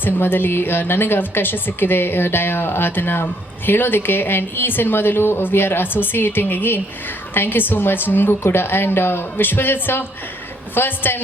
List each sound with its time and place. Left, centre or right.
0.0 s speech: left